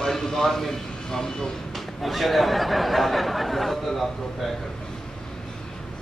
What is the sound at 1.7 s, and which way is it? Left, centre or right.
Speech, centre.